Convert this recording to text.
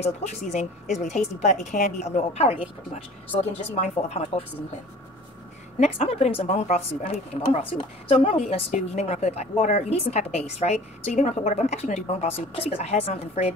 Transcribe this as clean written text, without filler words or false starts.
So poultry seasoning is really tasty, but it can be a little overpowering if you put too much. So again, just be mindful of how much poultry seasoning you put in. Next, I'm going to put in some bone broth soup. I know you're thinking bone broth soup. So normally in a stew, you may want to put like water. You need some type of base, right? So you may want to put water, but I'm actually going to do bone broth soup just because I had some in the fridge.